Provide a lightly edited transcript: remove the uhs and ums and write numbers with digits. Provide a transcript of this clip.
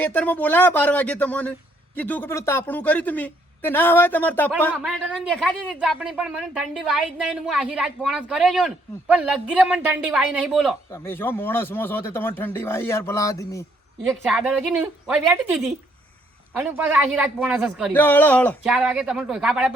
ખેતરમાં બોલાયા 12 વાગે તમને કીધું કે પેલું તાપણું કર્યું તમે તે ના હોય તમારે તાપવા. પણ અમારે તો તને દેખાતી હતી આપણે, પણ મને ઠંડી વાઈ જ નહીં ને હું આખી રાત પોણસ કર્યો છો ને, પણ લગીરે મને ઠંડી વાઈ નહીં, બોલો. તમે શું માણસ મો છો તે તમને ઠંડી વાઈ યાર, ભલા આદમી. એક ચાદર હતી ને ઓય બેઠી દીધી અને પછી આખી રાત પોણસ જ કર્યું. લે હળો હળો. 4 વાગે તમને ટોકા પાડે.